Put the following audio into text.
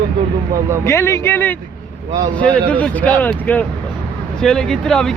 Durdum vallahi. Gelin gelin. Vallahi Şöyle dur dur, çıkarma çıkar. Şöyle getir abi.